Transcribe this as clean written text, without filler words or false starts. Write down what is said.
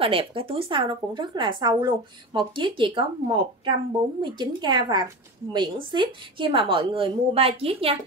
Là đẹp, cái túi sau nó cũng rất là sâu luôn. Một chiếc chỉ có 149k và miễn ship khi mà mọi người mua 3 chiếc nha.